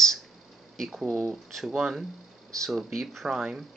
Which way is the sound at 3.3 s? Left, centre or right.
Centre.